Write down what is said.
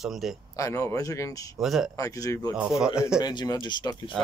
Somebody. I know it was against. Was it? Aye, because he like oh, and Benzema just stuck his foot.